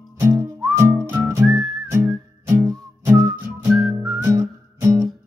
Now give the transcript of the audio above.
(no speech)